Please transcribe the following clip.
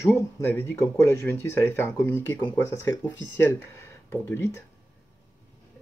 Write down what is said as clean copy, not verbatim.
Jours, on avait dit comme quoi la Juventus allait faire un communiqué, comme quoi ça serait officiel pour De Ligt.